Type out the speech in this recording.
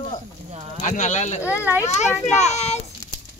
அது நல்லா இல்ல. லைட் வேண்டாம்.